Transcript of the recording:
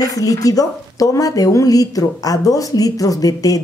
Es líquido, toma de 1 litro a 2 litros de té.